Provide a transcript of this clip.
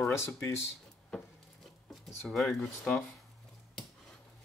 Recipes. It's a very good stuff.